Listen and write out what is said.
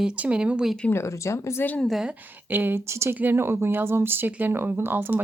Çimenimi bu ipimle öreceğim. Üzerinde çiçeklerine uygun, yazmamın çiçeklerine uygun altın.